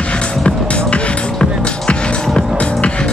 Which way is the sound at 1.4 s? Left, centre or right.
Left.